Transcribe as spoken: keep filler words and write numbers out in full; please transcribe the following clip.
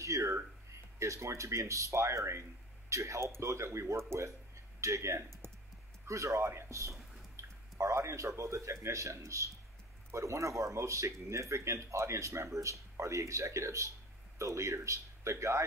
Here is going to be inspiring to help those that we work with dig in. Who's our audience? Our audience are both the technicians, but one of our most significant audience members are the executives, the leaders, the guys.